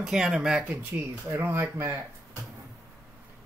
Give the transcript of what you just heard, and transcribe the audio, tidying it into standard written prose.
Can of mac and cheese. I don't like mac.